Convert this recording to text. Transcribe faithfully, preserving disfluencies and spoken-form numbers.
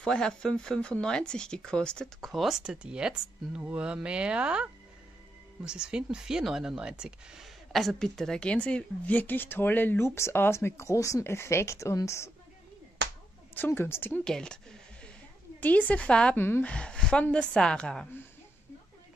Vorher fünf fünfundneunzig gekostet, kostet jetzt nur mehr, muss ich es finden, vier neunundneunzig. Also bitte, da gehen Sie wirklich tolle Loops aus mit großem Effekt und zum günstigen Geld. Diese Farben von der Sarah.